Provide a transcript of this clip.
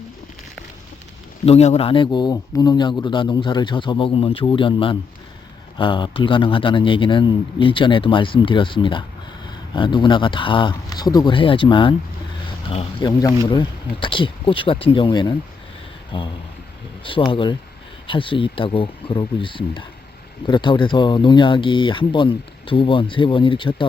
농약을 안 하고 무농약으로 다 농사를 져서 먹으면 좋으련만 불가능하다는 얘기는 일전에도 말씀드렸습니다. 누구나가 다 소독을 해야지만 영작물을, 특히 고추 같은 경우에는 수확을 할 수 있다고 그러고 있습니다. 그렇다고 해서 농약이 한 번, 두 번, 세 번 이렇게 했다고.